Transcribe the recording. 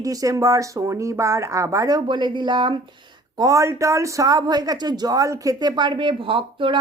December শনিবার, আবারও বলে দিলাম। কল টল সব হয়ে গেছে, জল খেতে পারবে ভক্তরা।